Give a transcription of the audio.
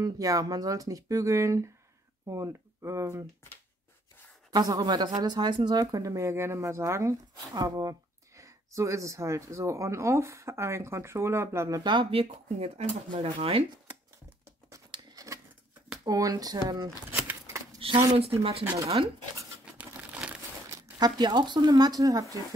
Ja, man soll es nicht bügeln und was auch immer das alles heißen soll, könnt ihr mir ja gerne mal sagen. Aber so ist es halt. So on-off, ein Controller, bla bla bla. Wir gucken jetzt einfach mal da rein und schauen uns die Matte mal an. Habt ihr auch so eine Matte? Habt ihr